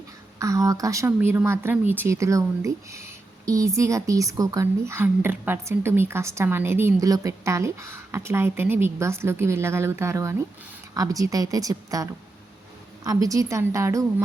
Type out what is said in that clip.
ఆ అవకాశం మీరు మాత్రం మీ చేతిలో ఉంది. ఈజీగా తీసుకోకండి. 100% మీ కష్టం అనేది ఇందులో పెట్టాలి. అట్లా అయితేనే బిగ్ బాస్లోకి వెళ్ళగలుగుతారు అని అభిజిత్ అయితే చెప్తారు. అభిజిత్ అంటాడు.